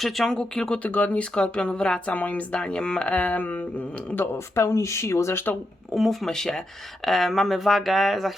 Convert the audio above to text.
Przeciągu kilku tygodni Skorpion wraca moim zdaniem w pełni sił. Zresztą umówmy się, mamy wagę, za